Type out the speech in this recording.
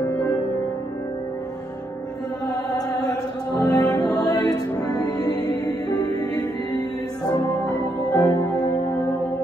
That I might be his own.